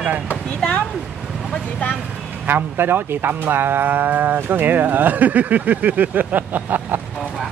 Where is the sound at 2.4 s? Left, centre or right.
Right.